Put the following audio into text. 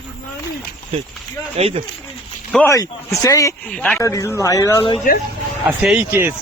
এই তো ওই সেই একটা রিল ভাইরাল হয়েছে আর সেই কেস।